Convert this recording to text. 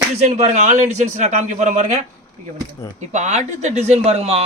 Design பாருங்க, online designs நான் காமிக்க போறேன் பாருங்க. இப்போ அடுத்த டிசைன் பாருங்கம்மா.